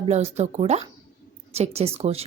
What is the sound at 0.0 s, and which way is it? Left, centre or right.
Speech, right.